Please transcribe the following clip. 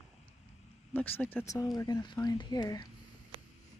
Looks like that's all we're gonna find here.